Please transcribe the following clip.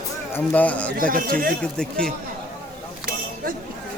আমরা দেখাচ্ছি, এইদিকে দেখি।